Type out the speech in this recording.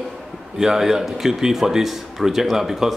Yeah, the QP for this project lah, because